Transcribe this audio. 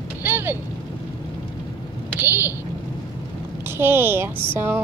7 G. Okay, so.